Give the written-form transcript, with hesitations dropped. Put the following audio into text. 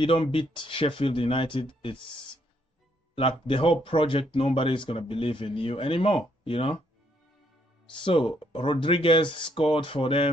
You don't beat Sheffield United, it's like the whole project, nobody is going to believe in you anymore, you know. So Rodriguez scored for them.